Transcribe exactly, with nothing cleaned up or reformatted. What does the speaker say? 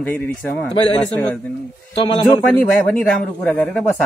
फेरि रिक्सामा। तपाईँले अहिलेसम्म जो पनि भए पनि राम्रो कुरा गरेर बस।